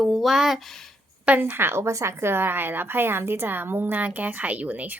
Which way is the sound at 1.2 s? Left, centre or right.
Right.